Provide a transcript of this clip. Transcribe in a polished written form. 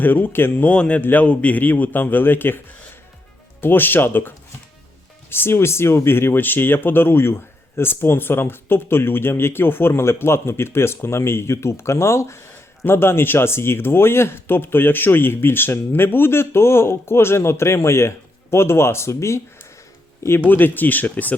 Руки, но не для обігріву там великих площадок. Всі усі обігрівачі я подарую спонсорам, тобто людям, які оформили платну підписку на мій YouTube канал. На даний час їх двоє, тобто, якщо їх більше не буде, то кожен отримає по два собі і буде тішитися.